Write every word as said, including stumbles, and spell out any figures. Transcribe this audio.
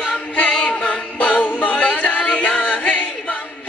Hey mambo, Italiano, hey.